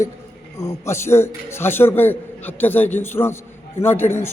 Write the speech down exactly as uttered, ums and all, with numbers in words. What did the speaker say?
पाचशे सहाशे रुपये हप्त्याचा एक insurance United insurance.